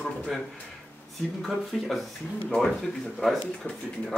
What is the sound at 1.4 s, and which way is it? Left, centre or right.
Speech, centre.